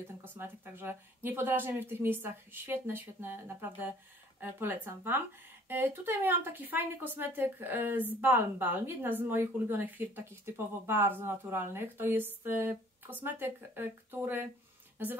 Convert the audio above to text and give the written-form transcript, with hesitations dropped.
Ten kosmetyk, także nie podrażnia mnie w tych miejscach. Świetne, świetne, naprawdę polecam Wam. Tutaj miałam taki fajny kosmetyk z Balm Balm, jedna z moich ulubionych firm, takich typowo bardzo naturalnych. To jest kosmetyk, który nazywa